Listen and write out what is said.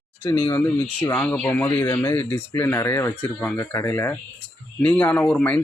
First நீங்கள் வந்து mixie வாங்க போகும்போது இதேமாரி டிஸ்பிளே நிறைய வச்சுருப்பாங்க கடையில். நீங்கள் ஆனால் ஒரு மைண்ட்.